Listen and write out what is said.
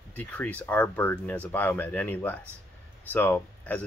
decrease our burden as a biomed any less. So as a